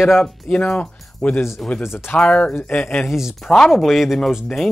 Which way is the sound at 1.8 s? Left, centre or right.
Left.